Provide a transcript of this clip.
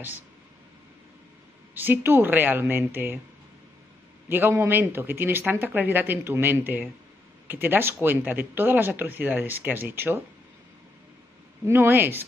Si tú realmente llega un momento que tienes tanta claridad en tu mente que te das cuenta de todas las atrocidades que has hecho, no es.